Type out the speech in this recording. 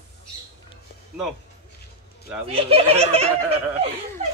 No. Grabe.